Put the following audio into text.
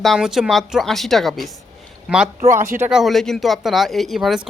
দাম হচ্ছে মাত্র 80 টাকা পিস। মাত্র 80 টাকা হলে কিন্তু আপনারা এই এভারেস্ট।